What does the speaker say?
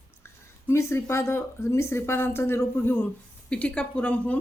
मी श्रीपादांचा निरोप घेऊन पीठिकापुरमहून.